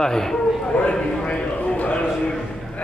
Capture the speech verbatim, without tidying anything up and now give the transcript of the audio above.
Hi.